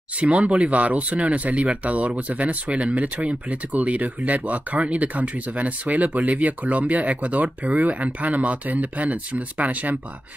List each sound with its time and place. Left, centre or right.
0.2 s speech: right